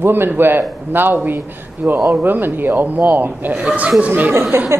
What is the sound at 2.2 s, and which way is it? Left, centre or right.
A woman's voice, right.